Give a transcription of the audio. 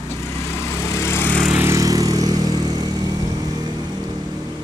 (no speech)